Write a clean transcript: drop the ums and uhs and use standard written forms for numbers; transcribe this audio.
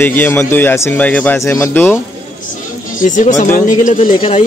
देखिए मद्दू यासीन भाई के पास है। मद्दू इसी को संभालने के लिए तो लेकर आई।